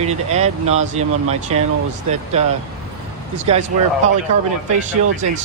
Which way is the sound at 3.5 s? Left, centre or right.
Centre.